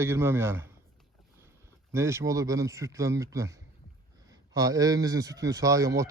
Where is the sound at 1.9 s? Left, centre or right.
Centre.